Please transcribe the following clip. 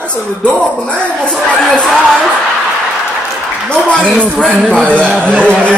That's an adorable name on somebody your size. Nobody is threatened by that.